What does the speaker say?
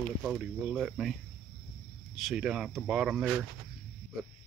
If Odie will let me. See down at the bottom there. But